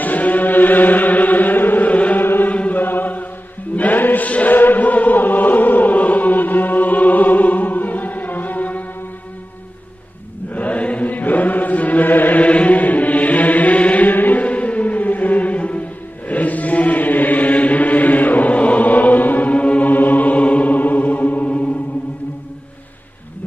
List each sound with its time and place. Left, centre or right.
0.0 s music: left
1.9 s music: left
2.1 s music: left
2.5 s chant: left
2.8 s chant: left
4.3 s chant: left
4.6 s chant: left
10.5 s chant: left
12.4 s music: left
16.3 s chant: left
19.5 s music: left
19.9 s music: left